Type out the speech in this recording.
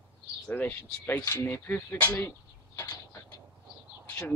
So they should space in there perfectly. Shouldn't